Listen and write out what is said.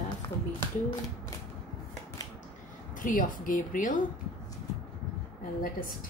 For B2, 3 of Gabriel, and let us